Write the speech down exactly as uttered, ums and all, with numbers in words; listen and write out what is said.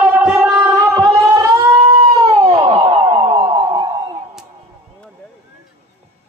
వచ్చినా ఆపలేరు.